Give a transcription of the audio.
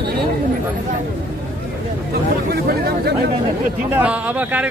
अब कार्य।